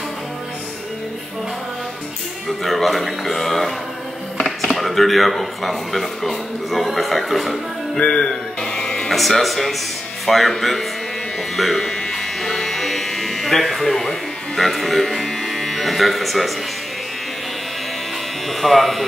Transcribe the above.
De deur waarin ik zeg maar de deur die je hebt opengedaan om binnen te komen. Dus dat ga ik terug hebben. Nee. Assassins, Firepit of Leeuwen? 30 leeuwen, hè? 30 leeuwen. En 30 Assassins. Dat gaan we.